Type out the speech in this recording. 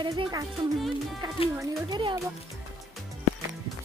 चाहिँ काट्छौँ, काट्नु भनेको के अरे अब।